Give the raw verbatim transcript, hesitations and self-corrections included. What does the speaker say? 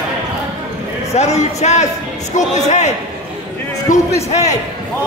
Settle your chest. Scoop his head. Scoop his head.